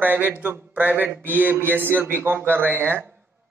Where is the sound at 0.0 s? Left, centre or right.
Right.